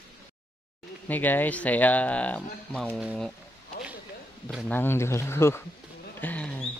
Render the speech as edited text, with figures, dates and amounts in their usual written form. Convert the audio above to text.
Nih guys, saya mau berenang dulu.